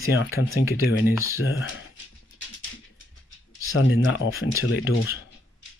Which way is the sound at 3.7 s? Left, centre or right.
Left.